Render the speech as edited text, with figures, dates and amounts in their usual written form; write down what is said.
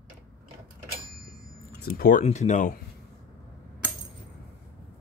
It's important to know.